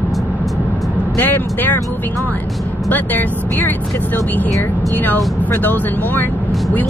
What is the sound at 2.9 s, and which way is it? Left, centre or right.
Speech, left.